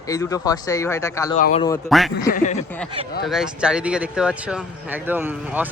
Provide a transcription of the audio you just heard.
এই দুটো ফর্সা, এই ভাইটা কালো আমার মতো। তো গাইস, চারিদিকে দেখতে পাচ্ছ একদম।